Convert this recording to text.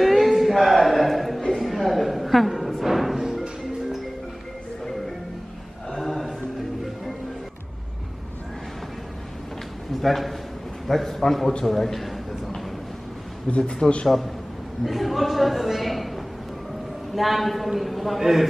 Is that's on auto, right? Yeah, that's on auto. Is it still sharp? This is auto the way. Nah, for me.